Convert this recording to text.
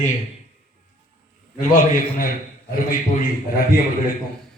நிர்வாக இயக்குனர் அருமை தோழி ரதி அவர்களுக்கும்.